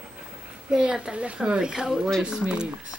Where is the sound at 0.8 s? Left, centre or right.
Right.